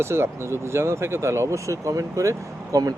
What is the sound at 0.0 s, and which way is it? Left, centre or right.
Speech, right.